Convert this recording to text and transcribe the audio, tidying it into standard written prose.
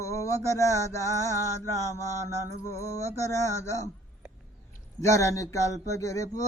బోవకరాదా రామా నను బోవకరాదా. ధరణి కల్పగిరి.